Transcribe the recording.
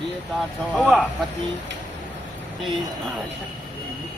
2, 4, 6, 8, 25, 30.